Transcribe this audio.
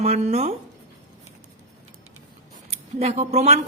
দেখো, প্রমাণ।